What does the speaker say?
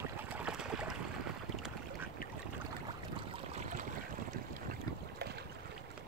(no speech)